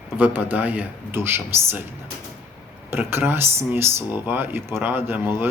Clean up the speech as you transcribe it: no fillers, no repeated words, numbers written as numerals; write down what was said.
Випадає душам сильним. Прекрасні слова і поради молитви.